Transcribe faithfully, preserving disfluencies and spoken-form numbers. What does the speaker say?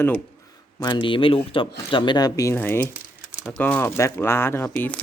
นุกมันดีไม่รู้จบจำไม่ได้ปีไหน แล้วก็แบ็คลาสนะครับปี